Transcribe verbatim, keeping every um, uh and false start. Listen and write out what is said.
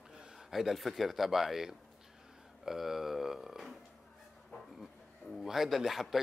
هيدا الفكر تبعي، أه وهيدا اللي حطيته.